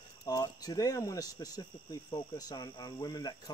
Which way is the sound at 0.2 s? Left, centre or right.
Centre.